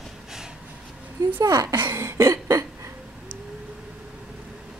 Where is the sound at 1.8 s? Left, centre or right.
Right.